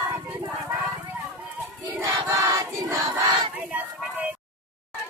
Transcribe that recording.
जिंदाबाद, जिंदाबाद।